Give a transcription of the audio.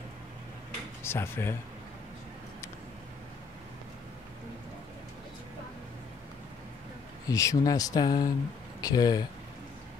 صفحه. ایشون هستن که.